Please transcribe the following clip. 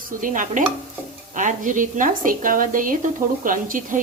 સુધી આપણે આ જ રીતના શેકાવા દઈએ તો થોડું ક્રન્ચી થઈ.